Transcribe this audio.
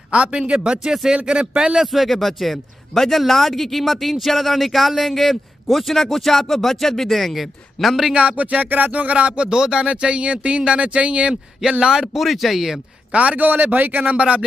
आप इनके बच्चे सेल करें, पहले सुए के बच्चे। भाईजान लाट की कीमत इंशाअल्लाह निकाल लेंगे, कुछ ना कुछ आपको बचत भी देंगे। नंबरिंग आपको चेक कराता हूँ। अगर आपको 2 दाने चाहिए, 3 दाने चाहिए या लाट पूरी चाहिए, कार्गो वाले भाई का नंबर आप।